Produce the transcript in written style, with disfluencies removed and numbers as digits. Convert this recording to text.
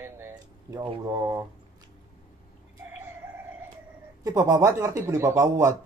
Ya Allah. Ki Bapak Wat ngerti beli Bapak Wat.